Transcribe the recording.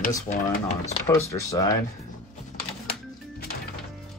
This one on its poster side.